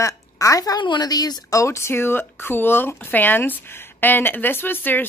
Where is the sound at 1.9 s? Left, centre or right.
Left.